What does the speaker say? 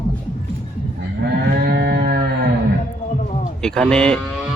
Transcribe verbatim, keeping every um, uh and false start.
এখানে।